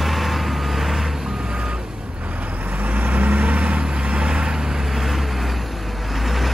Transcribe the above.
(no speech)